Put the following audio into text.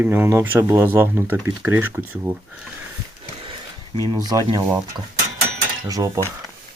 Вона вже була загнута під кришку цього. Мінус задня лапка. Жопа.